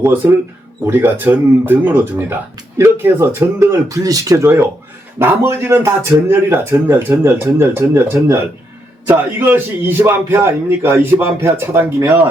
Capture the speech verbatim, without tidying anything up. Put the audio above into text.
이것을 우리가 전등으로 줍니다. 이렇게 해서 전등을 분리시켜줘요. 나머지는 다 전열이라. 전열, 전열, 전열, 전열, 전열. 자, 이것이 이십 암페어 아닙니까? 이십 암페어 차단기면.